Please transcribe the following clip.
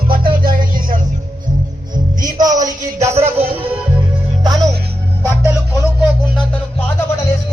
బట్టలు త్యాగం చేశాడు. దీపావళికి దసరాకు తను బట్టలు కొనుక్కోకుండా తను పాత బట్టలు.